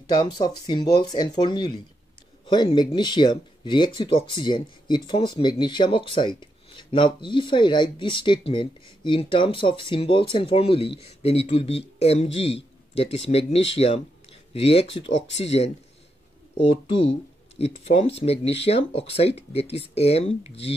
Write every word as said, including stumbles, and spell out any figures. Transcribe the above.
Terms of symbols and formulae. When magnesium reacts with oxygen, it forms magnesium oxide. Now if I write this statement in terms of symbols and formulae, then it will be Mg, that is magnesium, reacts with oxygen O two, it forms magnesium oxide, that is M G.